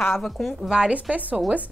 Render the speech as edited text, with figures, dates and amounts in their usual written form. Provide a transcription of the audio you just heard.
Com várias pessoas.